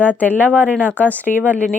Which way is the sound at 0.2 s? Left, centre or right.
Left.